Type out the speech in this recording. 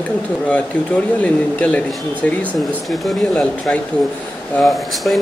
Welcome to our tutorial in Intel Edison series. In this tutorial, I'll try to explain